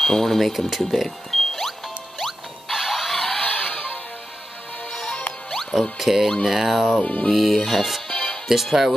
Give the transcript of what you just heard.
Don't want to make them too big. Okay, now we have... This part